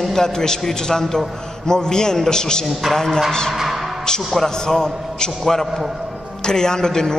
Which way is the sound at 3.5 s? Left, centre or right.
Centre.